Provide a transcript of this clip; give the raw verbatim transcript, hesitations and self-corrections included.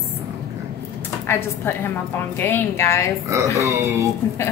Okay. I just put him up on game, guys. Uh-oh.